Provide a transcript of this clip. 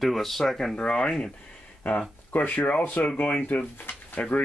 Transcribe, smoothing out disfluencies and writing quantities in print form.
Do a second drawing, and of course you're also going to agree.